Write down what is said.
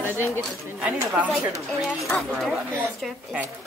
I didn't get to finish. I need a volunteer to read Umbrella. Strip. Okay.